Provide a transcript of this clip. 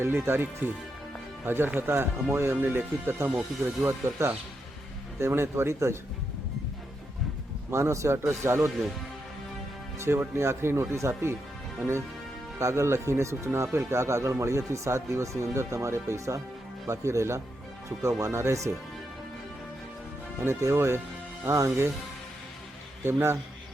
પહેલી તારીખથી હાજર થતાં અમોએ એમને લેખિત તથા મૌખિક રજૂઆત કરતા તેમણે ત્વરિત જ માનવ સેવા ટ્રસ્ટ ઝાલોદને છેવટની આખરી નોટિસ આપી અને કાગળ લખીને સૂચના આપેલ કે આ કાગળ મળ્યેથી 7 દિવસની અંદર તમારે પૈસા બાકી રહેલા ચૂકવવાના રહેશે. અને તેઓએ આ અંગે તેમના